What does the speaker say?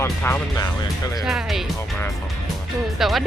ตอนเช้ามันหนาวไงก็เลย ใช่ เอามาสองตัว แต่ว่า